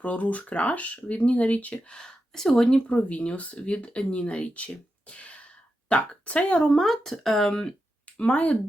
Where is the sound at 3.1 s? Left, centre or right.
Left.